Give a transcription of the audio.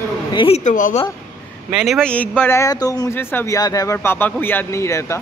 यही तो बाबा, मैंने भाई एक बार आया तो मुझे सब याद है, पर पापा को याद नहीं रहता।